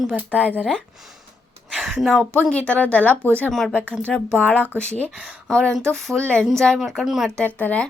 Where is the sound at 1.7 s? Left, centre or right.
Centre.